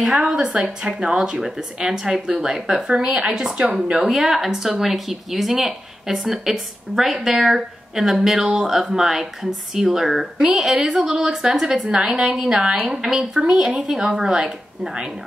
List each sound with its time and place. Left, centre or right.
0.1 s a woman's voice: centre